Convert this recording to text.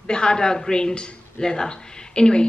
The harder grained leather. Anyway,